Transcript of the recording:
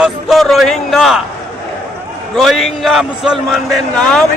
সমস্ত রোহিঙ্গা মুসলমানদের নাম।